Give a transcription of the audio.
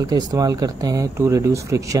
का इस्तेमाल करते हैं to reduce friction.